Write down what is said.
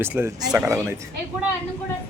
ಬಿಸಿಲು ಸಖತ್ತಾಗಿ ಬಂದೈತೆ. ಕೂಡ ಅಣ್ಣ ಕೂಡ.